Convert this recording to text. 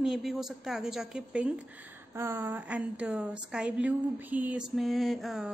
मे भी हो सकता है आगे जाके pink and sky blue भी इसमें।